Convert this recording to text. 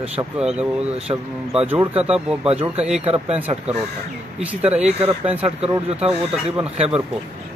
बाजौर का था, वो बाजौर का 1 अरब 65 करोड़ था। इसी तरह 1 अरब 65 करोड़ जो था वो तकरीबन खैबर को।